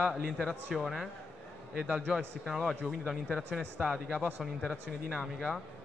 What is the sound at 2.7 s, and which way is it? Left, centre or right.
Speech, centre.